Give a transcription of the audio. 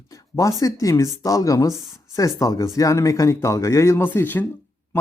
Bahsettiğimiz dalgamız ses dalgası, yani mekanik dalga yayılması için